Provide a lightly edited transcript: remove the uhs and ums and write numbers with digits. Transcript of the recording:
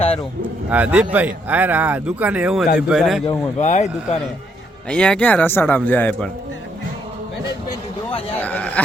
હા દીપભાઈ, આયરા હા દુકાને એવું હોય દીપભાઈ ને. જવું ભાઈ દુકાને. અહીંયા ક્યાં રસોડામાં જાય પણ.